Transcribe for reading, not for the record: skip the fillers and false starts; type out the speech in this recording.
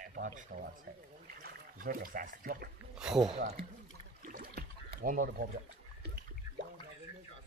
8吃到菜，你说这三四条，嚯，我脑袋跑不掉。